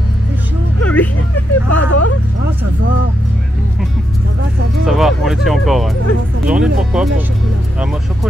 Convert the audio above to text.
C'est chaud. Oui, pardon. Ah, ça va. Ça va, ça va. Ça va, on les tient encore. Ouais. Journée pourquoi? Ah, moi, chocolat.